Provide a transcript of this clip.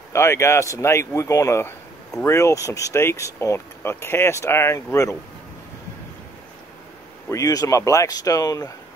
All right, guys, tonight we're going to grill some steaks on a cast iron griddle. We're using my Blackstone